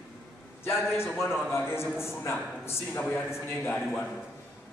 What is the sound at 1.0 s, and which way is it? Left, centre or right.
A man's voice, left.